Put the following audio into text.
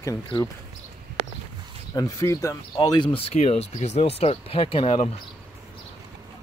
Chicken coop and feed them all these mosquitoes because they'll start pecking at them.